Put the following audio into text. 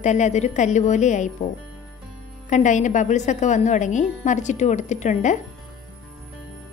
അതൊരു കല്ല് പോലെയായി പോവും. കണ്ടോ, അതിന്റെ ബബിൾസൊക്കെ വന്നു തുടങ്ങി. മറിച്ചിട്ട് കൊടുത്തിട്ടുണ്ട്.